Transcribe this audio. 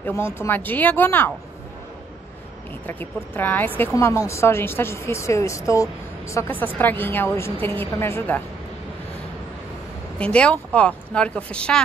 Eu monto uma diagonal. Entra aqui por trás, porque com uma mão só, gente, tá difícil, eu estou só com essas praguinhas hoje, não tem ninguém pra me ajudar. Entendeu? Ó, na hora que eu fechar,